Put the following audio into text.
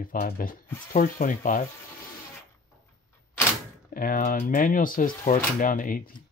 But it's Torx 25. And manual says torque them down to